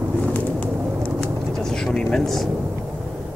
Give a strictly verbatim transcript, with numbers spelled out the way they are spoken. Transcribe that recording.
Das ist schon immens.